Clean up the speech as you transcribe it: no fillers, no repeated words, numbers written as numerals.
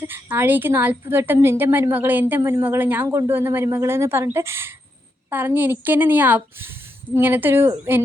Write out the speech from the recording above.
നാഴേക്ക് 40 വട്ടം എന്റെ മരുമകൾ, എന്റെ മരുമകൾ, ഞാൻ കൊണ്ടുവന്ന മരുമകൾ എന്ന് പറഞ്ഞിട്ട് പറഞ്ഞ് എനിക്ക് തന്നെ നീ ഇങ്ങനത്തെ ഒരു.